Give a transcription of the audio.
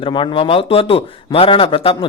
માનવામાં આવતું હતું. મહારાણા પ્રતાપનો.